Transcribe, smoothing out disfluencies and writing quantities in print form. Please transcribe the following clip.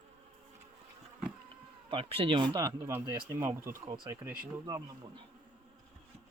Так, пішли, да, там, де я знімав, бо тут коло цієї криші неудобно буде.